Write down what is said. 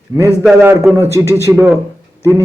মেজদাদার কোনো চিঠি ছিল, তিনি।